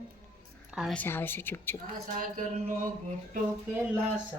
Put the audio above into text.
આવે છે, આવે છે, ચૂપ ચૂપ. આ સાગરનો ગોટો પેલા.